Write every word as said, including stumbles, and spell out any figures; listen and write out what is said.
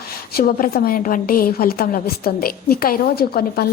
శుభప్రదమైనటువంటి ఫలితం లభిస్తుంది. ఇక ఈరోజు కొన్ని పనులు.